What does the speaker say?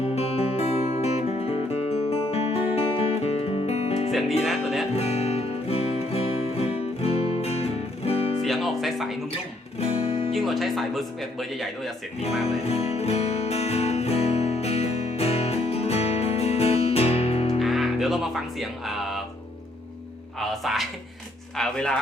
เสียงดีนะตัวเนี้ย เสียงออกใสๆนุ่มๆ ยิ่งเราใช้สายเบอร์ 11 เบอร์ใหญ่ๆด้วยเสียงดีมากเลย เดี๋ยวเรามาฟังเสียง สาย เวลา